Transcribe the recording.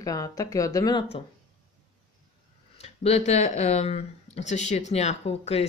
Tak jo, jdeme na to. Budete řešit nějakou krizi.